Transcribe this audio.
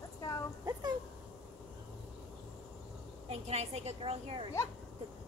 Let's go. Let's go. And can I say good girl here? Yeah. Good.